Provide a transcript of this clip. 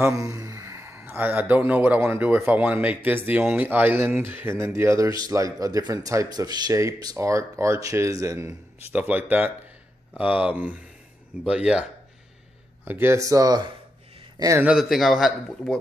I don't know what I want to do, if I want to make this the only island and then the others like different types of shapes, arches and stuff like that. But yeah, I guess, and another thing I had,